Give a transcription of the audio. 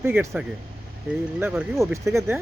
Packet থাকে, এইগুলো আর কি অফিস থেকে দেয়।